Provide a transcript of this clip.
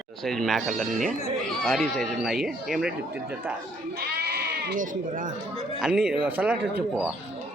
Size మేకలన్నీ భారీ size ఉన్నాయి. ఏం రేటు చెప్తుంది జత? అన్నీ సలాట్ చెప్పు.